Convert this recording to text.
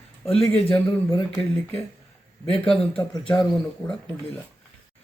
ಅಲ್ಲಿಗೆ ಜನರನ್ನು ಬರೋಕ್ಕೆ ಹೇಳಲಿಕ್ಕೆ ಬೇಕಾದಂಥ ಪ್ರಚಾರವನ್ನು ಕೂಡ ಕೊಡಲಿಲ್ಲ.